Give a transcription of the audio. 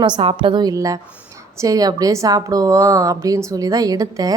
நான் சாப்பிட்டதும் இல்லை. சரி அப்படியே சாப்பிடுவோம் அப்படின்னு சொல்லி தான் எடுத்தேன்.